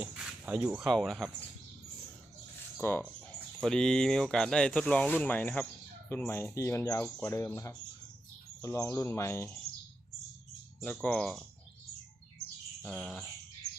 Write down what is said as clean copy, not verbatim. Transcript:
พายุเข้านะครับ ก็พอดีมีโอกาสได้ทดลองรุ่นใหม่นะครับ รุ่นใหม่ที่มันยาวกว่าเดิมนะครับ ทดลองรุ่นใหม่ แล้วก็